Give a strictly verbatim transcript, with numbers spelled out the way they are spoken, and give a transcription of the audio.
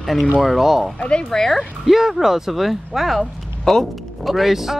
anymore at all. Are they rare? Yeah, relatively. Wow. Oh, okay. Grace.